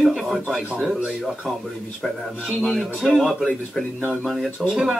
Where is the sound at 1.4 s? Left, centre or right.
Centre.